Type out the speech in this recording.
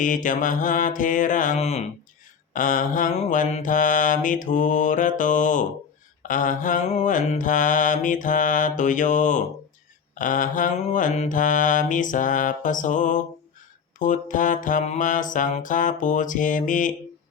ca mahātheraṃ, ahaṃ vandāmi dūrato, ahaṃ vandāmi dhātuyo, ahaṃ vandāmi sabbaso. Buddha dhamma saṅgha pūjemi.